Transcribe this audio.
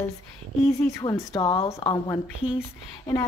Easy to install on one piece, and